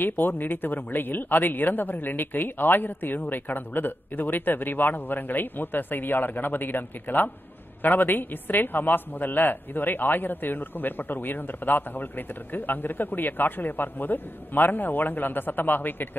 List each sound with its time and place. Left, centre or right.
0.0 s a woman's voice: left